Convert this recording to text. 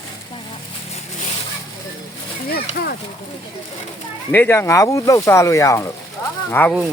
နေကြငါးဘူးသုပ်စားလို့ရအောင်လို့ငါးဘူး။